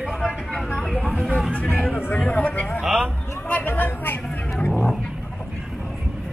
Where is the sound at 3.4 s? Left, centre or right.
Left.